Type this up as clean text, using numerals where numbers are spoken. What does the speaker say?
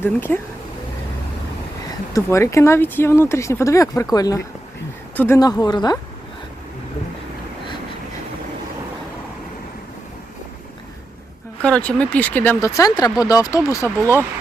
Будинки. Дворики навіть є внутрішні. Подиви, як прикольно. Туди нагору, да? Коротше, ми пішки йдемо до центру, бо до автобуса було.